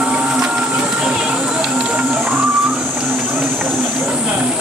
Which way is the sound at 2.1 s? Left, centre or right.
Right.